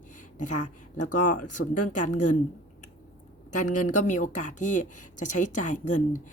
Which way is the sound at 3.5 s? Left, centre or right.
Left.